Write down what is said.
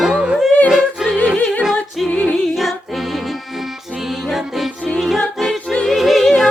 Ой, дівчино, чия ти, чия ти, чия ти, чия.